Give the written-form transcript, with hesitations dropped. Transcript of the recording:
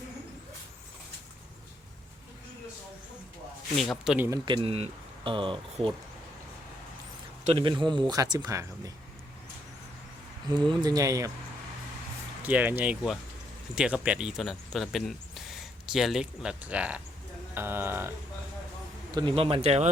นี่ครับตัวนี้มันเป็น โคด ตัวนี้เป็นหัวหมูคัด15ครับนี่ หัวหมูมันจะใหญ่ครับ เกียร์กันใหญ่กว่าเทียบกับ 8E ตัวนั้น ตัวนั้นเป็น เกียร์เล็กแล้วก็ ตัวนี้บ่มั่นใจว่า